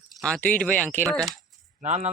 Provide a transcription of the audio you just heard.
ஆ, தூக்கிட்டு போய் அங்கே கீழே. நான்.